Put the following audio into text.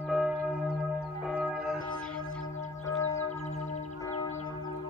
(no speech)